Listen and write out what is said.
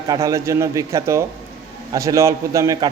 কাঁঠালের জন্য বিখ্যাত। আসলে অল্প দামে।